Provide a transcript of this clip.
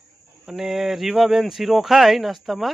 અને રીવાબેન શીરો ખાય નાસ્તામાં.